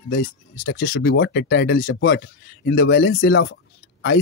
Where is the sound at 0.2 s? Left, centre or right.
Left.